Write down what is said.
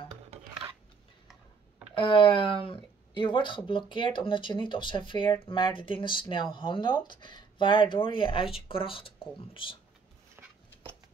Je wordt geblokkeerd omdat je niet observeert, maar de dingen snel handelt, waardoor je uit je kracht komt.